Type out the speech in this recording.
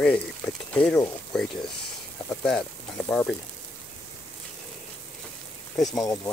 Potato wedges. How about that? On a Barbie. Place them all.